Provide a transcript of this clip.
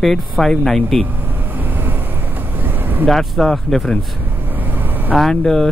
Paid 590. That's the difference. And